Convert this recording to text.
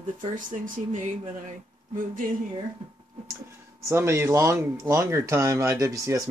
The first things he made when I moved in here. Some of you longer time IWCS